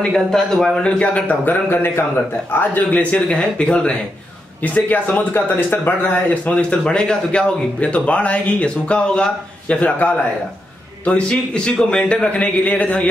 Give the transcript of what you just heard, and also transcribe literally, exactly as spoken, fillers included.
निकलता है तो वायुमंडल क्या करता है, गर्म करने का काम करता है। आज जो ग्लेशियर के हैं पिघल रहे हैं, जिससे क्या समुद्र का तल स्तर बढ़ रहा है। जब समुद्र स्तर बढ़ेगा तो क्या होगी, या तो बाढ़ आएगी या सूखा होगा या फिर अकाल आएगा। तो इसी इसी को मेंटेन रखने के लिए अगर।